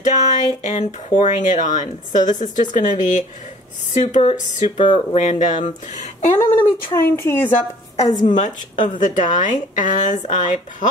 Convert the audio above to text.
Dye and pouring it on. So this is just going to be super, super random. And I'm going to be trying to use up as much of the dye as I